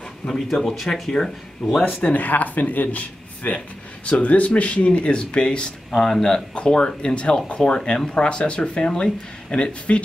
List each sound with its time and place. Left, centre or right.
0.3 s speech: centre
2.0 s speech: left
5.9 s speech: centre
6.5 s speech: left